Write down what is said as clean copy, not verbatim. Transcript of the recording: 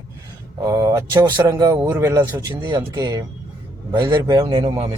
అత్యవసరంగా ఊరు వెళ్ళాల్సి వచ్చింది, అందుకే బయలుదేరిపోయాం నేను మా.